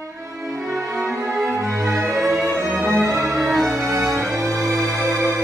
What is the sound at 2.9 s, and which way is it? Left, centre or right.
Music, right.